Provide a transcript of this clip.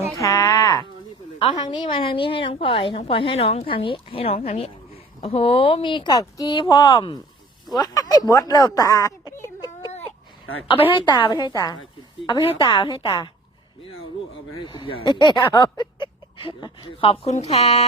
ค่ะ เอาทางนี้มาทางนี้ให้น้องพลอย น้องพลอยให้น้องทางนี้ ให้น้องทางนี้ โอ้โห มีกับกี้พร้อมว้ายหมดแล้วตา เอาไปให้ตาไปให้ตา เอาไปให้ตาเอาให้ตา ไม่เอาลูกเอาไปให้คุณยาย เอาขอบคุณค่ะ